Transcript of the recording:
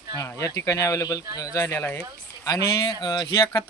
हां, या ठिकाणी अवेलेबल झालेला आहे. आणि ह्या खता.